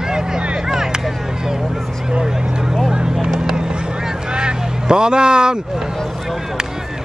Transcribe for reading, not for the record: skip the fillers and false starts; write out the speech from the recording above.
Ball down.